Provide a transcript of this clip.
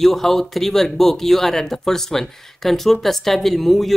You have three workbook, you are at the first one. Control plus tab will move you.